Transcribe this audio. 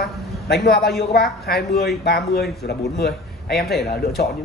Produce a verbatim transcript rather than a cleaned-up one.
Đánh loa bao nhiêu các bác? hai mươi, ba mươi rồi là bốn mươi. Anh em có thể là lựa chọn những.